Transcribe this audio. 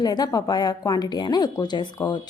లేదా papaya quantity అయినా ఎక్కువ చేసుకోవచ్చు.